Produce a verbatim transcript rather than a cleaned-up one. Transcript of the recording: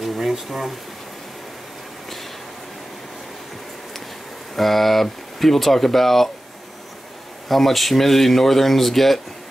Rainstorm. Uh, people talk about how much humidity northerns get.